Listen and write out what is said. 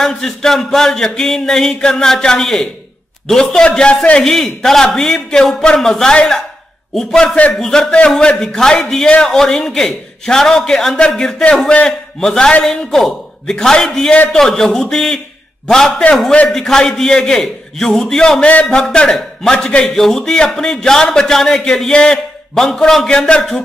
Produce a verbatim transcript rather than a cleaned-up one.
System पर यकीन नहीं करना चाहिए। दोस्तों, जैसे ही तेल अवीव के ऊपर मिसाइल ऊपर से गुजरते हुए दिखाई दिए और इनके शहरों के अंदर गिरते हुए मिसाइल इनको दिखाई दिए तो यहूदी भागते हुए दिखाई दिए गए। यहूदियों में भगदड़ मच गई। यहूदी अपनी जान बचाने के लिए बंकरों के अंदर छुप।